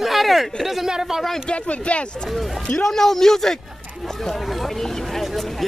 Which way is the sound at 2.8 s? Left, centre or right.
Centre.